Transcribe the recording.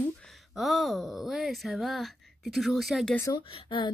Oh, ouais, ça va. T'es toujours aussi agaçant?